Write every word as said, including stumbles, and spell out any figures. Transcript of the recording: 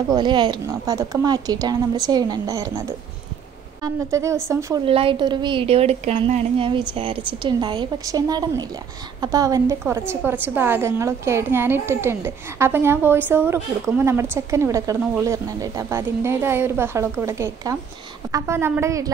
പോലെയായിരുന്നു. അപ്പോൾ അതൊക്കെ മാറ്റിയിട്ടാണ് നമ്മൾ ചെയ്യണുണ്ടായിരുന്നത്. അന്നത്തെ ദിവസം ഫുള്ളായിട്ടൊരു വീഡിയോ എടുക്കണം എന്നാണ് ഞാൻ വിചാരിച്ചിട്ടുണ്ടായി, പക്ഷേ നടന്നില്ല. അപ്പോൾ അവന്റെ കുറച്ച് കുറച്ച് ഭാഗങ്ങളൊക്കെ ആയിട്ട് ഞാൻ ഇട്ടിട്ടുണ്ട്. അപ്പോൾ ഞാൻ വോയിസ് ഓവർ കൊടുക്കുമ്പോൾ നമ്മുടെ ചെക്കൻ ഇവിടെ കിടന്ന് ഓളിറുന്നുണ്ട് കേട്ടോ. അപ്പോൾ അതിന്റേതായ ഒരു ബഹളമൊക്കെ ഇവിടെ കേൾക്കാം. അപ്പോൾ നമ്മുടെ വീട്ടിൽ.